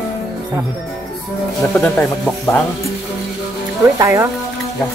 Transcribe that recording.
Sarap dun. Dapat doon tayo magmukbang. Uwi tayo.